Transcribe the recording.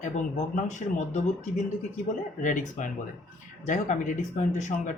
এবং ভগ্নাংশের মধ্যবর্তী বিন্দুকে কি বলে? রেডিক্স পয়েন্ট বলে। যাই হোক, আমি রেডিক্স পয়েন্টের সংজ্ঞাটা